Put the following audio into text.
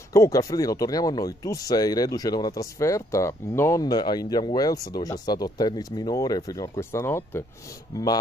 Comunque, Alfredino, torniamo a noi. Tu sei reduce da una trasferta, non a Indian Wells, dove c'è stato tennis minore fino a questa notte, ma